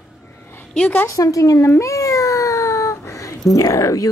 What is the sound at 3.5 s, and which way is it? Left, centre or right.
Speech, left.